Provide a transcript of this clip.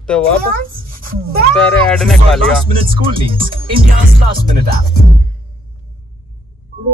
हो आप, तेरे ऐड ने खा लिया। Last minute school needs, India's last minute app.